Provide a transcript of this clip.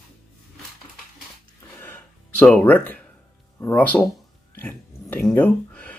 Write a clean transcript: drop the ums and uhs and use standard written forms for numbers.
So Rick, Russell, and Dingo.